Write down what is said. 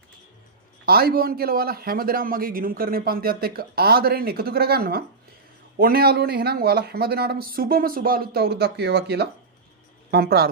ආයුබෝවන් කියලා ඔයාලා හැමදෙනාම මගේ ගිණුම්කරණය පන්තියත් එක්ක ආදරෙන් එකතු කරගන්නවා. ඔන්න යාළුවනේ, එහෙනම් ඔයාලා හැමදෙනාටම සුබම සුබ අලුත් අවුරුද්දක් වේවා කියලා මම ප්‍රාර්ථනා.